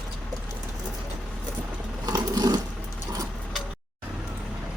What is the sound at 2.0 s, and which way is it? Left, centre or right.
Sewing machine, right.